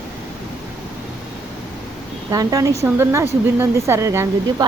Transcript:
গানটা অনেক সুন্দর না? সুবীর নন্দী স্যারের গান, যদিও।